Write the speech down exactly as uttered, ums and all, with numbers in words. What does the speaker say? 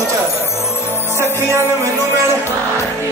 सखियां ने मैनू मिल।